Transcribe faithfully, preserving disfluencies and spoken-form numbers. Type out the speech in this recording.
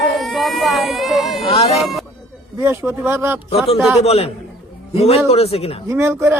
বৃহস্পতিবার রাত প্রথম থেকে বলেন, মোবাইল করেছে কিনা? হিমেল করে।